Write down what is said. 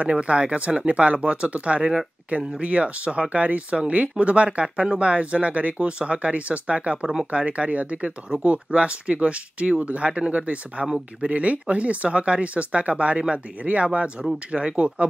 पर्ने बताएका छन्। नेपाल बचत तथा ऋण केन्द्रीय सहकारी संघले बुधबार काठमाडौँमा आयोजना गरेको सहकारी संस्थाका प्रमुख कार्यकारी अधिकृतहरूको राष्ट्रिय गोष्ठी उद्घाटन गर्दै सभामुख घिमिरेले अहिले सहकारी संस्थाका बारेमा धेरै आवाजहरू उठिरहेको।